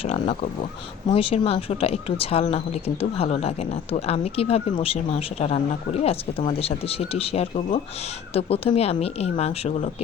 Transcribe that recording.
রান্না করব। মহিষের মাংসটা একটু ঝাল না হলে কিন্তু ভালো লাগে না। তো আমি কিভাবে মোষের মাংসটা রান্না করি আজকে তোমাদের সাথে সেটি শেয়ার করব। তো প্রথমে আমি এই মাংসগুলোকে